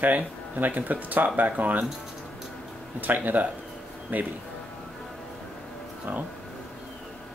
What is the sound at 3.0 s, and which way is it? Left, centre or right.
Speech, right.